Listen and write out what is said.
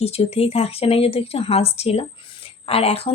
কিছুতেই থাকছে না, এই যে একটু হাসছিল। আর এখন।